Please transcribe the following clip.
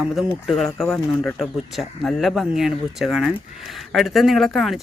മുട്ടുകളൊക്കെ വന്നുണ്ട് കേട്ടോ. ബുച്ച നല്ല ഭംഗിയാണ് ബുച്ച കാണാൻ. അടുത്ത നിങ്ങളെ കാണിച്ചു.